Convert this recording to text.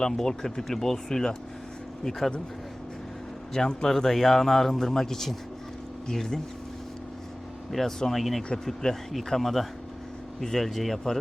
Bol köpüklü bol suyla yıkadım. Jantları da yağını arındırmak için girdim. Biraz sonra yine köpükle yıkamada güzelce yaparız.